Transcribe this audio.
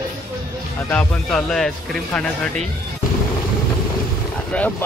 आता आपण चाललोय आईस्क्रीम खाण्यासाठी. अरे.